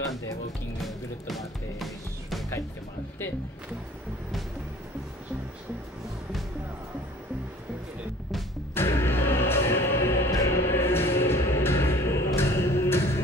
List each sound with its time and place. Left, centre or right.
0.8 s music: centre
8.7 s music: left